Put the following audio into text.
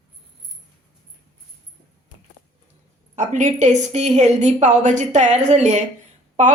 आपली tasty healthy pav bhaji तयार झाली आहे. पाव.